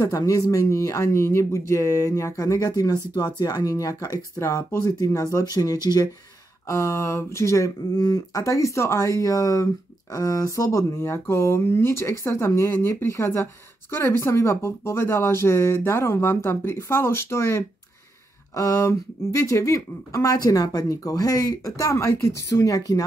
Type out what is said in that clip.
Sa tam nezmení, ani nebude nejaká negatívna situácia, ani nejaká extra pozitívna zlepšenie, čiže a takisto aj slobodný, ako nič extra tam neprichádza. Skôr by som iba povedala, že darom vám tam faloš to je, viete, vy máte nápadníkov, hej, tam aj keď sú nejakí